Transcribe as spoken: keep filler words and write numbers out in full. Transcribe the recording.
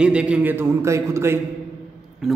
नहीं देखेंगे तो उनका ही खुद का ही।